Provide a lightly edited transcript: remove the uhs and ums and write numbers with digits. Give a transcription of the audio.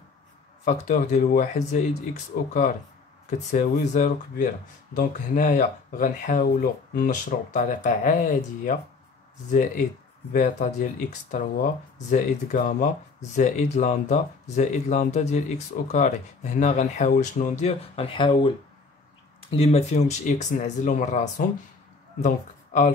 Facteur ديال واحد زائد x au carré كتساوي zéro كبيرة. Donc هنايا غنحاولو نشرو بطريقة عادية، زائد بيتا ديال x 3 زائد غاما زائد لامدا زائد لامدا ديال x au carré. هنا غنحاول شنو ندير؟ غنحاول اللي ما فيهمش x نعزلهم من راسهم. Donc.